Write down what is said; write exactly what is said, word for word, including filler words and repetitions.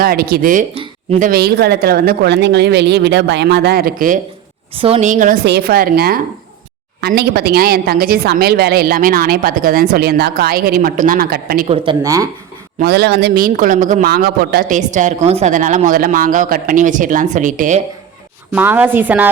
அடிக்குது. இந்த வெயில் காலத்தில் வந்து குழந்தைங்களையும் வெளியே விட பயமாக தான் இருக்குது. ஸோ நீங்களும் சேஃபாக இருங்க. அன்னைக்கு பார்த்தீங்கன்னா என் தங்கச்சி சமையல் வேலை எல்லாமே நானே பார்த்துக்கதேன்னு சொல்லியிருந்தா. காய்கறி மட்டும்தான் நான் கட் பண்ணி கொடுத்துருந்தேன். முதல்ல வந்து மீன் குழம்புக்கு மாங்காய் போட்டால் டேஸ்ட்டாக இருக்கும். ஸோ அதனால் முதல்ல மாங்காவை கட் பண்ணி வச்சிடலான்னு சொல்லிட்டு, மாங்காய் சீசனாக.